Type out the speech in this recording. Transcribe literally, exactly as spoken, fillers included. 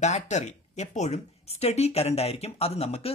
Battery എപ്പോഴും study current ആയിരിക്കും. അത് നമുക്ക്.